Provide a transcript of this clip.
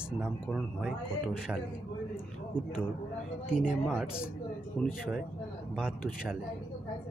নামকরণ হয় কত সালে? উত্তর 3 মার্চ 1972 সালে।